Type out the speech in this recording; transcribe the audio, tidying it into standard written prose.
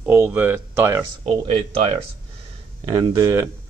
All the tires, all 8 tires. And